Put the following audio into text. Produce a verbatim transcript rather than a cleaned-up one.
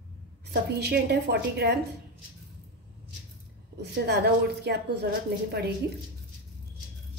Sufficient है forty grams, उससे ज़्यादा ओट्स की आपको ज़रूरत नहीं पड़ेगी।